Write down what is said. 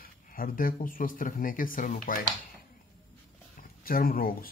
हृदय को स्वस्थ रखने के सरल उपाय। चर्म रोग।